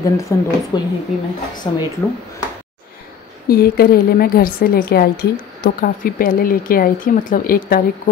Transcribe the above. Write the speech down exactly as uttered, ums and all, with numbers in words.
गंद फंदोस को यहीं पे मैं समेट लूँ। ये करेले मैं घर से लेके आई थी, तो काफ़ी पहले लेके आई थी, मतलब एक तारीख को।